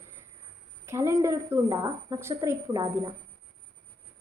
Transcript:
Calendar ತೂಂಡ ನಕ್ಷತ್ರ ಇಪ್ಪುಂಡು ಆ ದಿನ.